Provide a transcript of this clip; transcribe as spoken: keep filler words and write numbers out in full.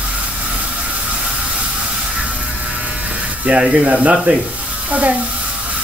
Yeah, you're gonna have nothing. Okay.